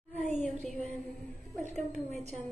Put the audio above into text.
Hi everyone, welcome to my channel.